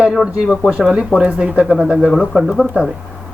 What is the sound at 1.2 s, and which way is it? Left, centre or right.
Speech, centre.